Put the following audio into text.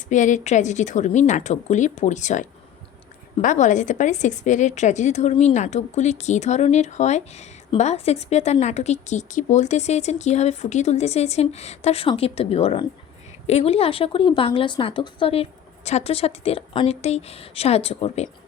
শেক্সপিয়ারের ট্র্যাজেডিধর্মী নাটকগুলির পরিচয়, বা বলা যেতে পারে শেক্সপিয়ারের ট্র্যাজেডিধর্মী নাটকগুলি কী ধরনের হয়, বা শেক্সপিয়ার তার নাটকে কী কী বলতে চেয়েছেন, কীভাবে ফুটিয়ে তুলতে চেয়েছেন তার সংক্ষিপ্ত বিবরণ। এগুলি আশা করি বাংলা স্নাতক স্তরের ছাত্রছাত্রীদের অনেকটাই সাহায্য করবে।